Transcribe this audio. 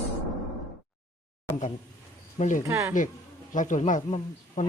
กัน มันเลข ค่ะ เลขหลายตัวมากมัน